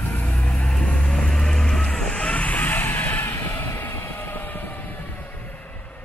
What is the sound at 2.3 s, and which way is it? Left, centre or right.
Vehicle, left.